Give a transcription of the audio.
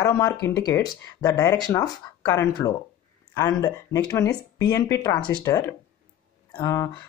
Arrow mark indicates the direction of current flow. And next one is PNP transistor.